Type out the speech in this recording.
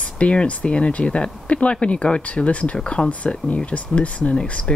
Experience the energy of that. A bit like when you go to listen to a concert and you just listen and experience.